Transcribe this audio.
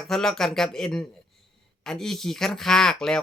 ทะเลาะกันกับอันอีขี้คันคากแล้ว